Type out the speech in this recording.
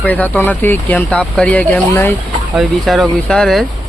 થતો નથી, કેમ તાપ કરીએ કેમ નહીં. હવે બિચારો વિચારે.